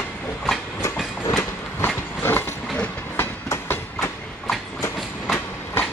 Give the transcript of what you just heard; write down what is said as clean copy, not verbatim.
(no speech)